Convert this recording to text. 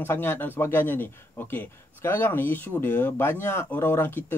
Sangat dan sebagainya ni. Okey, sekarang ni isu dia banyak orang-orang kita.